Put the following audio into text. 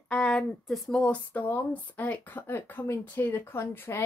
There's more storms coming to the country.